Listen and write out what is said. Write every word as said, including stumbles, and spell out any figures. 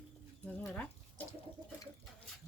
หนึ่งเลยนะ